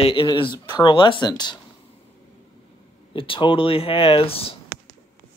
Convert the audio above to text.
It is pearlescent. It totally has.